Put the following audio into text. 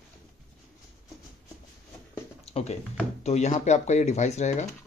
Okay, तो यहाँ पे आपका ये डिवाइस रहेगा।